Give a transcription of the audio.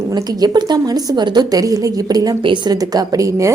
உனக்கு எப்படிதான் மனசு வருதோ தெரியல இப்படிலாம் பேசுறதுக்கு அப்படின்னு.